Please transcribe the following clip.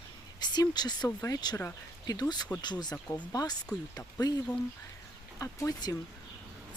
В 7 часов вечора піду сходжу за ковбаскою та пивом, а потім.